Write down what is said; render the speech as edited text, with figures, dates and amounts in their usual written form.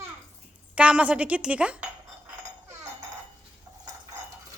कामासाठी कितली का?